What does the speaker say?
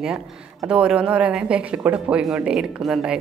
അത് ഓരോന്നോരോന്നായി ബാക്കിൽ കൂടെ പോയിക്കൊണ്ടേ ഇരിക്കുന്നുണ്ടായിരുന്നു.